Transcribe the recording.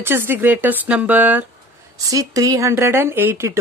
Which is the greatest number? See, 382.